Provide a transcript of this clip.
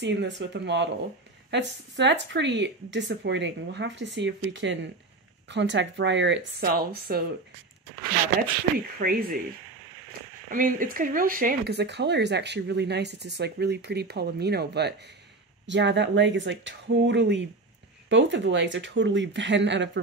Seen this with a model. That's pretty disappointing. We'll have to see if we can contact Breyer itself. So yeah, that's pretty crazy. I mean, it's kind of a real shame because the color is actually really nice. It's this like really pretty palomino, but yeah, that leg is like totally, both of the legs are totally bent out of